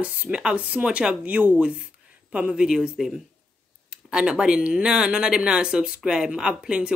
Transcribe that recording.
I have so much of views for my videos them. And nobody, nah, none of them not subscribe. I have plenty.